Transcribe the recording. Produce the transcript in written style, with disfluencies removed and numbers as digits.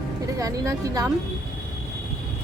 এটা জানি না কি নাম।